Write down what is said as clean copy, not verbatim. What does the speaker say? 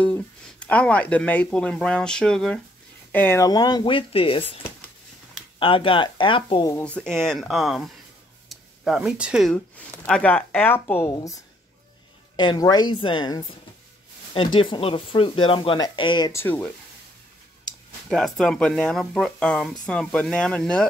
I like the maple and brown sugar. And along with this, I got apples and got me two. I got apples and raisins and different little fruit that I'm going to add to it. Got some banana nut.